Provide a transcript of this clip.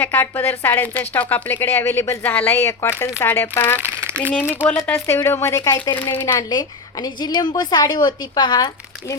काठपदर साड्यांचा स्टॉक आपल्याकडे अवेलेबल झाला आहे. कॉटन साड्या पहा, मी नेहमी बोलत असते व्हिडिओमध्ये काहीतरी नवीन आणले. आणि जी लिंबू साडी होती पहा.